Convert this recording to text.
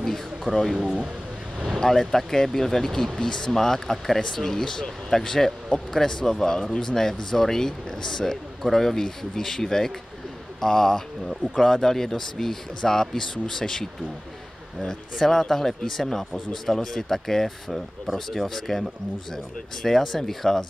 Krojů, ale také byl veliký písmák a kreslíř, takže obkresloval různé vzory z krojových výšivek a ukládal je do svých zápisů sešitů. Celá tahle písemná pozůstalost je také v Prostějovském muzeu. Z té já jsem vycházel.